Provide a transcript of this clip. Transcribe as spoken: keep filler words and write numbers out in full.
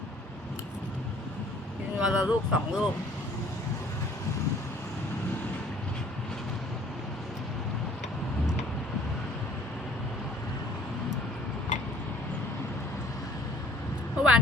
กินวันละลูกสองลูก เมื่อวาน